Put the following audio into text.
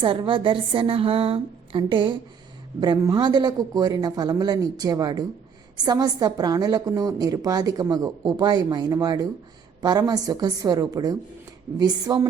సర్వదర్శన అంటే బ్రహ్మాదులకు కోరిన ఫలములను ఇచ్చేవాడు, సమస్త ప్రాణులకును నిరుపాధికమగు ఉపాయమైనవాడు, పరమ సుఖస్వరూపుడు, విశ్వము.